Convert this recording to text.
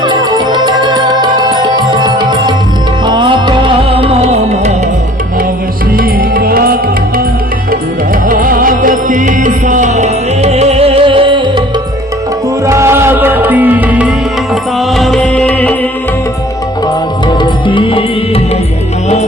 आपा मामा मावशी काका दुरावती सारे, दुरावती सारे, पाझरती नयना.